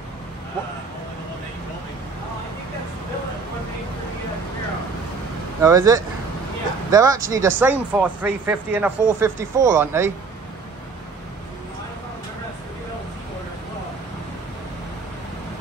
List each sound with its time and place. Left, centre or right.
5.6 s speech: centre